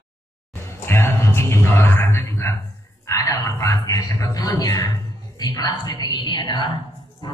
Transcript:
Ya, mungkin juga olahraga juga ada manfaatnya. Sebetulnya di kelas meeting ini adalah.